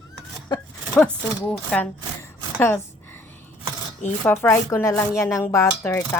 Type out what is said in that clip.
Masubukan. Tapos, ipa-fry ko na lang yan ng butter.